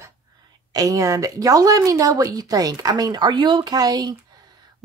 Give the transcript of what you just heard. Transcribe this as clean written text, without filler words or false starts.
And y'all let me know what you think. I mean, are you okay?